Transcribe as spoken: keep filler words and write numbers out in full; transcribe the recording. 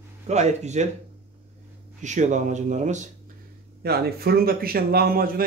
Gayet güzel pişiyor lahmacunlarımız. Yani fırında pişen lahmacuna